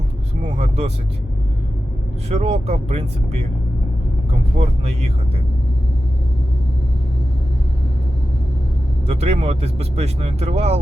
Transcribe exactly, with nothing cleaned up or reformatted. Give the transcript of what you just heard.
Смуга досить широка, в принципі, комфортно їхати. Дотримуватись безпечного інтервалу.